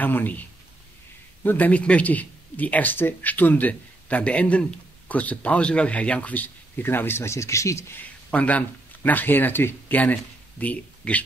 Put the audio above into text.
Harmonie. Nun, damit möchte ich die erste Stunde dann beenden. Kurze Pause, glaube ich, Herr Jankowitsch will genau wissen, was jetzt geschieht. Und dann nachher natürlich gerne die Gespräche.